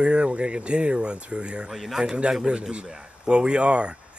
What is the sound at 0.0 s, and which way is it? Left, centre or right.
Speech, right.